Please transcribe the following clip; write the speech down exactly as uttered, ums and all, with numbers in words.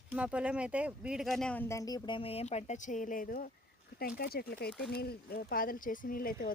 మా పొలం అయితే బీడుగానే ఉందండి. ఇప్పుడేమో ఏం పంట చేయలేదు. టెంకాయ చెట్లకైతే నీళ్ళు పాదలు చేసి నీళ్ళు అయితే.